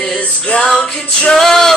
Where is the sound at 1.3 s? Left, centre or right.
Centre.